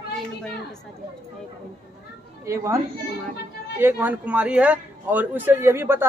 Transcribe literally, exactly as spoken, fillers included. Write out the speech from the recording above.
तीन बहन के शादी हो चुका है, एक बहन एक बहन कुमारी, एक बहन कुमारी है। और उससे ये भी बता।